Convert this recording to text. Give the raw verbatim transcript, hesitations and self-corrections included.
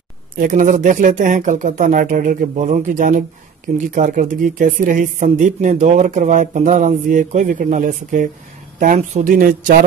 एक नज़र देख लेते हैं कलकत्ता नाइट राइडर के बॉलरों की जानिब कि उनकी कारकर्दगी कैसी रही। संदीप ने दो ओवर करवाए, पंद्रह रन दिए, कोई विकेट ना ले सके। टैम सूदी ने चार।